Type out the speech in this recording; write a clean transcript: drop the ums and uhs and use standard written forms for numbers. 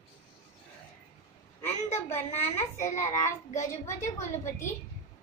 When the banana seller asked Gajapati Kulapati,